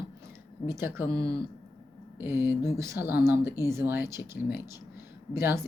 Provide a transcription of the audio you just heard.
Bir takım duygusal anlamda inzivaya çekilmek, biraz.